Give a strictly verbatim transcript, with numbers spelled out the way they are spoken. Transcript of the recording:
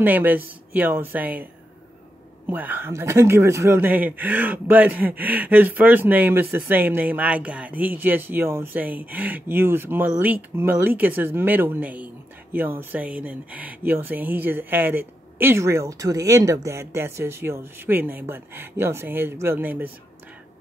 Name is, you know what I'm saying, well, I'm not going to give his real name, but his first name is the same name I got. He just, you know what I'm saying, used Malik. Malik is his middle name, you know what I'm saying, and, you know what I'm saying, he just added Israel to the end of that. That's his, you know, screen name, but, you know what I'm saying, his real name is